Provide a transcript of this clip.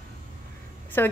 So